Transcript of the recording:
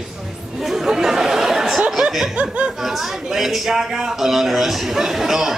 Okay, that's Lady Gaga? An underestimate. No.